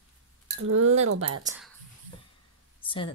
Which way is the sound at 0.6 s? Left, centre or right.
Right.